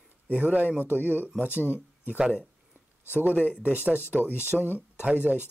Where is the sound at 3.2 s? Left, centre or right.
Right.